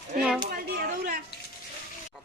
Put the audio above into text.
নাও।